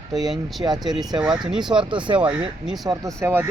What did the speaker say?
तर यांची आचारी सेवाची निस्वार्थ सेवा, हे निस्वार्थ सेवा.